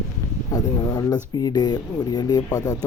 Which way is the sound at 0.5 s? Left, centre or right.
Left.